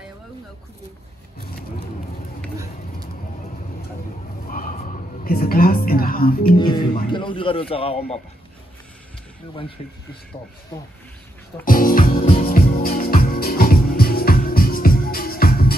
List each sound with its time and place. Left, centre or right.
4.5 s a sound: left
5.2 s a woman's voice: left
6.4 s speech: centre
7.7 s music: centre
11.6 s music: left